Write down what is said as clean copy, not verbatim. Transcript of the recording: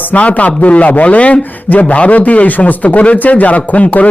হাসনাত আব্দুল্লাহ বলেন যে ভারতই এই সমস্ত করেছে, যারা খুন করে।